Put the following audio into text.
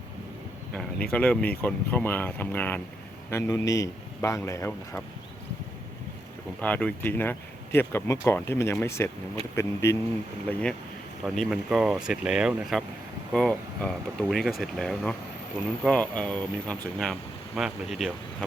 อันนี้ก็เริ่มมีคนเข้ามาทำงานนั่นนู่นนี่บ้างแล้วนะครับ เดี๋ยวผมพาดูอีกทีนะ เทียบกับเมื่อก่อนที่มันยังไม่เสร็จเนี่ยมันจะเป็นดินเป็นอะไรเงี้ย ตอนนี้มันก็เสร็จแล้วนะครับ ก็ประตูนี้ก็เสร็จแล้วเนาะ ตรงนู้นก็มีความสวยงามมากเลยทีเดียวครับ